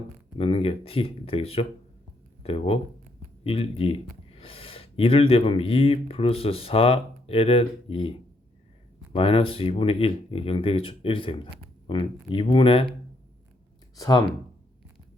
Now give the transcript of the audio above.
넣는 게 t 되겠죠? 되고 1, 2 2를 대보면 2 플러스 4 ln 2 마이너스 2분의 1 0 되겠죠? 1이 됩니다. 그러면 2분의 3.